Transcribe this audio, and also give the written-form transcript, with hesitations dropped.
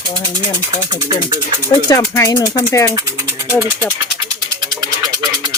ขอให้แม่นขอให้ตรงไปจับไหหนึ่งคำแพงเออไปจับ จับเรื่อง